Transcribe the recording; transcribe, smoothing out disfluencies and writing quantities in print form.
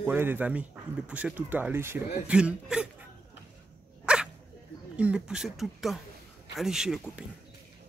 Connais des amis, ils me poussaient tout le temps à aller chez les copines. Ah, ils me poussaient tout le temps à aller chez les copines.